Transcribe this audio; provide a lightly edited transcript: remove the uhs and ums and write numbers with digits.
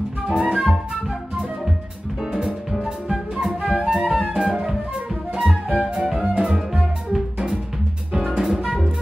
(no speech)